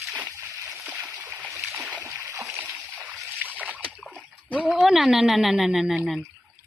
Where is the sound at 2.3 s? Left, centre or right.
Right.